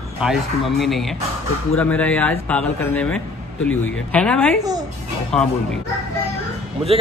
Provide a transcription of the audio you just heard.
आज इसकी मम्मी नहीं है तो पूरा मेरा ये आज पागल करने में तुली हुई है, है ना भाई? हाँ बोल रही है। मुझे।